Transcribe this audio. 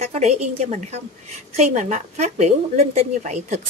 Ta có để yên cho mình không? Khi mình phát biểu linh tinh như vậy, thực.